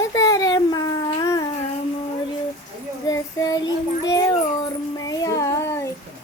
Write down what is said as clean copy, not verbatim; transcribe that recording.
തരമാമൊരു ഗസലിന്റെ ഓർമ്മയായി.